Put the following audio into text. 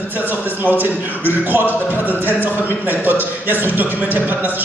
Tense of this mountain, we record the present tense of a midnight thought. Yes, we document a partner's.